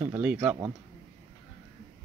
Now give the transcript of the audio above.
Couldn't believe that one.